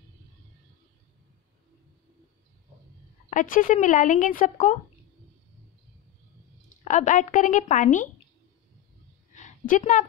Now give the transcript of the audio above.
अच्छे से मिला लेंगे इन सबको। अब ऐड करेंगे पानी। जितना।